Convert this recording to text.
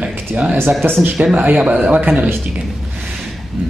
Ja? Er sagt, das sind Stämme, aber keine richtigen.